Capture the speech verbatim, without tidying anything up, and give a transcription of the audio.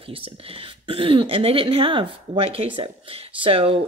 Houston. And they didn't have white queso. So